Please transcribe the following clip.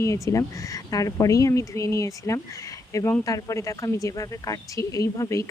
নিয়েছিলাম, তারপরেই আমি ধুয়ে নিয়েছিলাম। এবং তারপরে দেখো আমি যেভাবে কাটছি এইভাবেই।